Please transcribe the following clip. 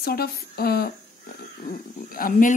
Sort of milk.